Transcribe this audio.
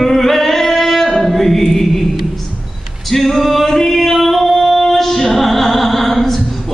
Prairies to the oceans.